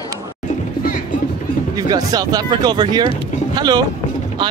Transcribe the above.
You've got South Africa over here. Hello.